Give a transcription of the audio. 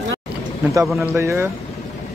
Nenta bu nel daiye.